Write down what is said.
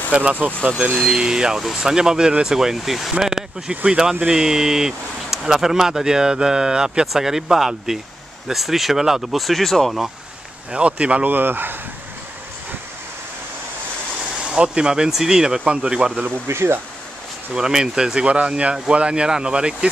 Per la sosta degli autobus. Andiamo a vedere le seguenti. Bene, eccoci qui davanti alla fermata a Piazza Garibaldi. Le strisce per l'autobus ci sono, ottima pensilina per quanto riguarda le pubblicità, sicuramente si guadagneranno parecchi.